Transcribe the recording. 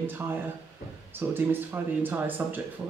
Entire, sort of demystify the entire subject for